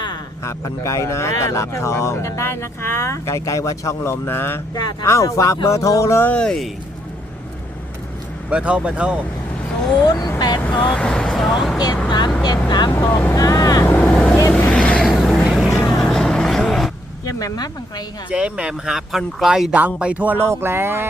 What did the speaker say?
หาดพันไกลนะตลาดทอง กันได้นะคะ ใกล้ๆวัดช่องลมนะ จ้า อ้าวฝากเบอร์โทรเลย เบอร์โทรเบอร์โทร 0862737365เจ๊แหม่มฮัทบางไกลค่ะ เจ๊แหม่มหาดพันไกลดังไปทั่วโลกแล้